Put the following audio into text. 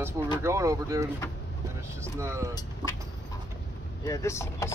That's what we were going over, dude. And it's just not a... Yeah, this.